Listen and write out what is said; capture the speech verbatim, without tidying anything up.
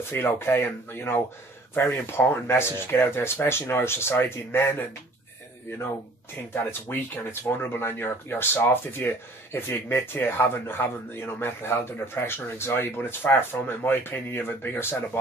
Feel okay, and you know, very important message to get out there, especially in our society. Men, and you know, think that it's weak and it's vulnerable and you're you're soft if you if you admit to having having you know mental health or depression or anxiety, but it's far from it. In my opinion, you have a bigger set of